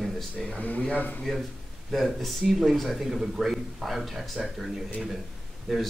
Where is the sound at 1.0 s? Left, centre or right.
Left.